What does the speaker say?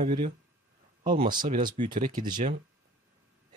Veriyor. Almazsa biraz büyüterek gideceğim.